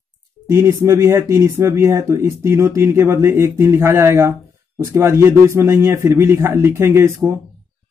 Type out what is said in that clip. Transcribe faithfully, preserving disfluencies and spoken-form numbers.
तीन इसमें भी है, तीन इसमें भी है, तो इस तीनों तीन के बदले एक तीन लिखा जाएगा। उसके बाद ये दो इसमें नहीं है, फिर भी लिखा लिखेंगे इसको।